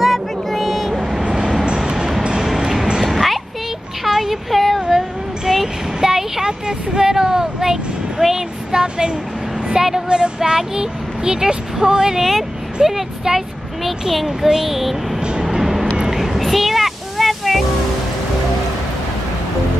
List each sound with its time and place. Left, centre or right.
0.0 s vehicle: centre
1.9 s train: centre
2.2 s music: right
2.5 s a sound: centre
4.0 s child singing: centre
4.8 s a sound: centre
8.8 s vehicle: right
10.0 s a sound: right
12.2 s speech: centre
12.8 s a child's voice: centre
13.8 s speech: centre
15.6 s music: centre